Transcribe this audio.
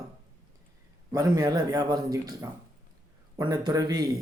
வறுமையால் வியாபாரம் செஞ்சுக்கிட்டு இருக்கான். உடனே துறவி